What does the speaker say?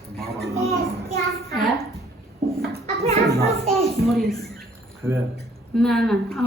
হ্যাঁ, মরিচ। না না।